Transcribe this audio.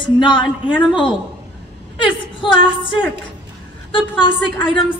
Not an animal. It's plastic. The plastic items.